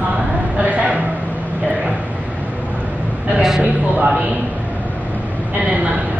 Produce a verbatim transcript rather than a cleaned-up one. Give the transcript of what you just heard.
Other side. Yeah, there we go. Okay, I'm gonna do full body. And then let me know.